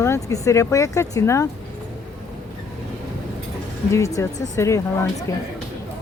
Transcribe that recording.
Голландські сири, а по яка ціна? Дивіться, це сири голландські.